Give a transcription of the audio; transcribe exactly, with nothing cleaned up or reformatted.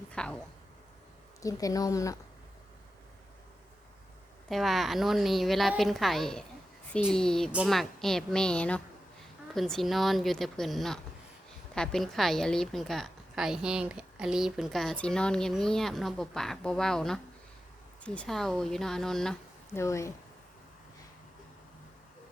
ข้าว กินแต่นมเนาะ แต่ว่าอานนท์นี่เวลาเป็นไข้สิบ่มักแอบแม่เนาะ เพิ่นสินอนอยู่แต่เพิ่นเนาะ ถ้าเป็นไข้อลีเพิ่นก็ไข้แห้งอลีเพิ่นก็สินอนเงียบๆเนาะบ่ปากบ่เว้าเนาะ สิเศร้าอยู่เนาะอานนท์เนาะโดย